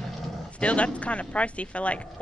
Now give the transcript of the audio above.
Still, that's kind of pricey for like